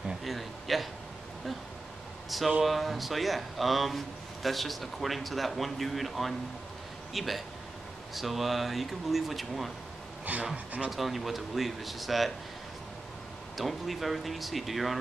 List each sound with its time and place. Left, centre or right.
0.2 s a sound: centre
2.2 s air conditioning: centre
2.6 s a man's voice: centre
10.3 s speech: right
10.9 s a man's voice: centre
13.6 s a man's voice: centre